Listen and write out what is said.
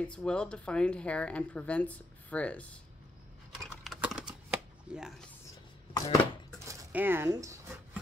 It's well-defined hair and prevents frizz. Yes. All right. And